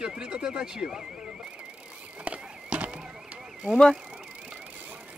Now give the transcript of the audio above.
30 tentativas. Uma.